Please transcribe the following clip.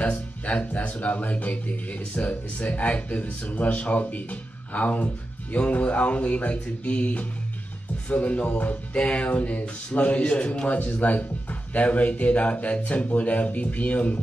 That's what I like right there. It's a active, it's a rush heartbeat. I don't really like to be feeling all down and sluggish too much. It's like that right there, that tempo, that BPM.